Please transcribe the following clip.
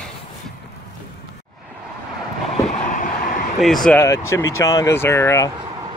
These chimichangas are